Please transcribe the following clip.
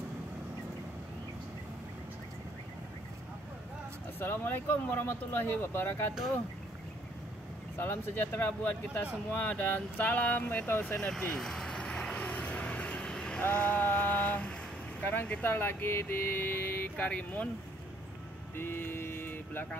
Assalamualaikum warahmatullahi wabarakatuh. Salam sejahtera buat kita semua dan salam Etos Energi. Sekarang kita lagi di Karimun, di belakang.